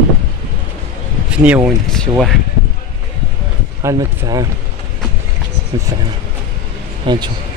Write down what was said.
فنيون داكشي واحد. ها المدفعة، مدفعة هانتوما.